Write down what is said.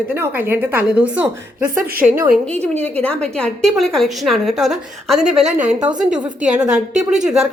കല്യാണത്തെ തലേദിവസമോ റിസപ്ഷനോ എൻഗേജ്മെൻറ്റിനൊക്കെ ഇടാൻ പറ്റിയ അടിപൊളി കളക്ഷനാണ് കേട്ടോ അത്. അതിന്റെ വില 9250 ആണ്. അത് അടിപൊളി ചുരിദാർ.